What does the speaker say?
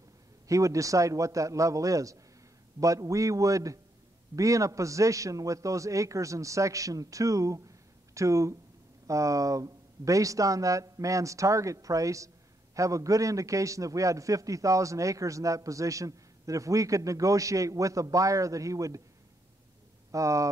He would decide what that level is. But we would be in a position with those acres in Section 2 to, based on that man's target price, have a good indication that if we had 50,000 acres in that position, that if we could negotiate with a buyer that he would